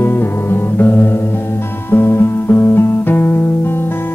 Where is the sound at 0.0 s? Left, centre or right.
Left.